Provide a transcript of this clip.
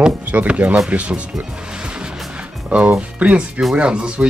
Но все-таки она присутствует. В принципе, вариант за свои